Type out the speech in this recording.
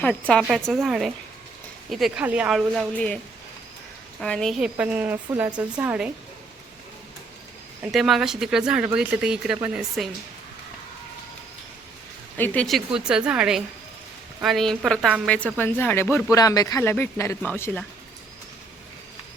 हा चाफ्याचं झाड आहे. इथे खाली आळू लावली आहे आणि हे पण फुलाचं झाड आहे. आणि ते मागाशी तिकडे झाड बघितलं, ते इकडे पण आहे सेम. इथे चिकूचं झाड आहे आणि परत आंब्याचं पण झाड आहे. भरपूर आंबे खायला भेटणार आहेत मावशीला.